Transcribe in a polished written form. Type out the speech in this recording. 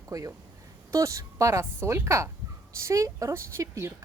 Тож парасолька чи розчепірка?